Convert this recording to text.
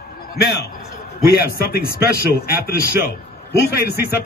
Now, we have something special after the show. Who's ready to see something?